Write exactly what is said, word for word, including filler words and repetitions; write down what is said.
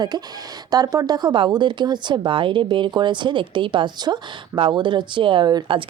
থাকে। তারপর দেখো বাবুদেরকে হচ্ছে বাইরে বের করেছে, দেখতেই পাচ্ছ। বাবুদের হচ্ছে আজকে।